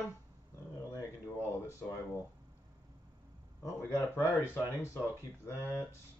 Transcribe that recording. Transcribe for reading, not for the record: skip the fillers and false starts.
I don't think I can do all of it, so I will. Oh, we got a priority signing, so I'll keep that.